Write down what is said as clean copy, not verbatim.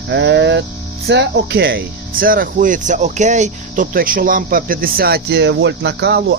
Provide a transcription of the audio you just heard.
Це окей. Це рахується окей. Тобто, якщо лампа 50 вольт накалу,